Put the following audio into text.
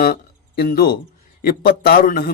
ಇಂದು 26 November.